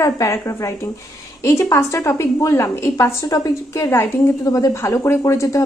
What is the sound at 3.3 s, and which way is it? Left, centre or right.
Speech, left.